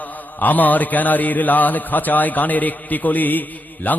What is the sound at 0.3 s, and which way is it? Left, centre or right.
A man's voice, left.